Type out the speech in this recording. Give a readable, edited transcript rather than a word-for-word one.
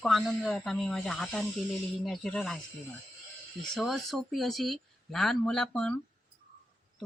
आनंद जाता. मी माझ्या हाताने केलेली ही natural ice cream आहे. ही सहज सोपी अशी लहान मुला पण.